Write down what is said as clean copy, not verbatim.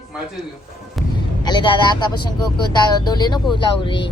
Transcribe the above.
माहिती. अरे दादा, आतापासून डोले नको लावू रे.